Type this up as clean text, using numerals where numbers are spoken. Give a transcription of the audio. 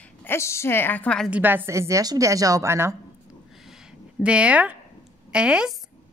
إيش كم عدد ال bats is there؟ شو بدي أجاوب أنا؟ There is.